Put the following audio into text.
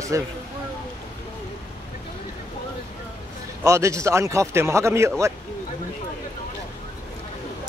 Oh, they just uncuffed him. How come you, what?